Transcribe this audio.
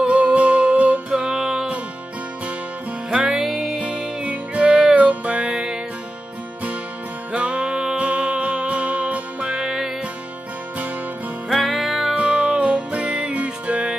Come, angel band, come and round me stand.